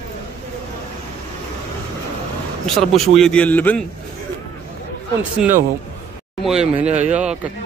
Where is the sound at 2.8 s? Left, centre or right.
Centre.